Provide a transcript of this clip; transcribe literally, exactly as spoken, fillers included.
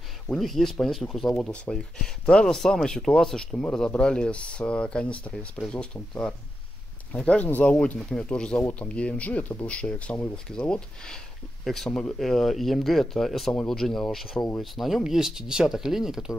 У них есть по нескольку заводов своих. Та же самая ситуация, что мы разобрали с канистрой, с производством тары. На каждом заводе, например, тоже завод там E M G, это бывший ExxonMobil завод, E M G это ExxonMobil General расшифровывается. На нем есть десяток линий, которые